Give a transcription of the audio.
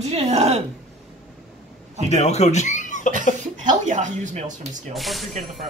Hideo Kojima. Hell yeah, I use Maelstrom skill. Plus 3k to the front.